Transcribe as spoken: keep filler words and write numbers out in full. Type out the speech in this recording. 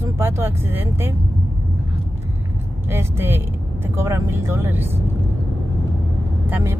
Un pato accidente, este, te cobran mil dólares. También.